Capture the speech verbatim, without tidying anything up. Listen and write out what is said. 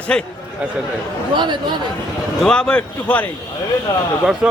সেই আচ্ছা আচ্ছা। ধোয়াবো একটু পরেই। দর্শক।